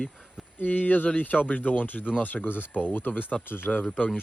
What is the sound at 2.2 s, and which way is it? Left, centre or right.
Speech, left.